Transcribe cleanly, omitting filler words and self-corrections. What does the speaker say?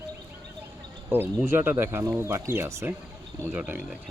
ও, মোজাটা দেখানো বাকি আছে, মোজাটা আমি দেখাই।